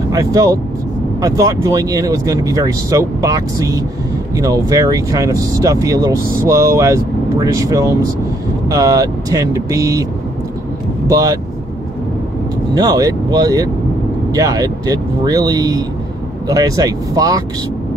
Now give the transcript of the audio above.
I thought going in it was going to be very soapboxy, you know, very kind of stuffy, a little slow, as British films tend to be. But no, it really, like I say, Fox